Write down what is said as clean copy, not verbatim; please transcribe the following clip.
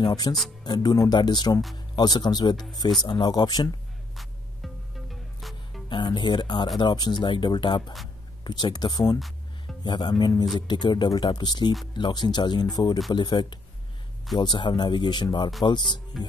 Options. Do note that this ROM also comes with face unlock option. And here are other options like double tap to check the phone. You have ambient music ticker, double tap to sleep, lock screen charging info, ripple effect. You also have navigation bar pulse. You